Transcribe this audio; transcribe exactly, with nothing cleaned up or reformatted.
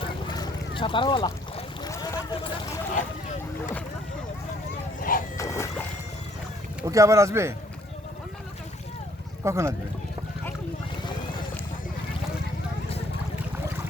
সাঁতারওয়ালা। ওকে আবার আসবে? কখন আসবে?